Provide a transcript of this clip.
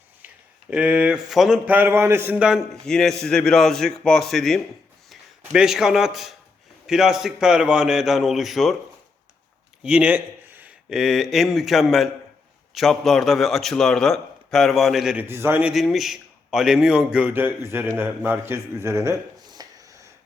Fanın pervanesinden yine size birazcık bahsedeyim. 5 kanat plastik pervaneden oluşuyor. Yine en mükemmel çaplarda ve açılarda pervaneleri dizayn edilmiş. Alüminyum gövde üzerine, merkez üzerine.